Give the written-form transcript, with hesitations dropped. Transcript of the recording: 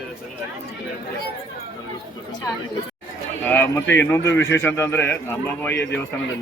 ಮತ್ತೆ ಇನ್ನೊಂದು ವಿಶೇಷ ಅಂತಂದ್ರೆ ಅಂಬಾಬಾಯಿಯ ದೇವಸ್ಥಾನದಲ್ಲಿ.